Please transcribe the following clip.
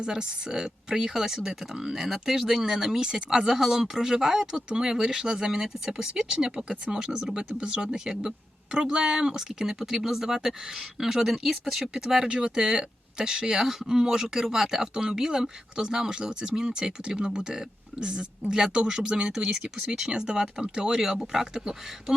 Зараз приїхала сюди та там не на тиждень, не на місяць, а загалом проживаю тут, тому я вирішила замінити це посвідчення, поки це можна зробити без жодних якби проблем, оскільки не потрібно здавати жоден іспит, щоб підтверджувати те, що я можу керувати автомобілем. Хто знає, можливо, це зміниться і потрібно буде для того, щоб замінити водійське посвідчення, здавати там теорію або практику. Тому